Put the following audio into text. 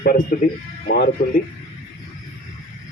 పరిస్థితి మారుతుంది.